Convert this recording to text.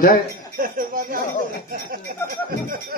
The.